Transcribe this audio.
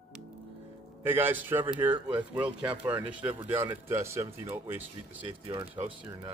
Hey guys, Trevor here with World Campfire Initiative. We're down at 17 Oatway Street, the Safety Orange House here in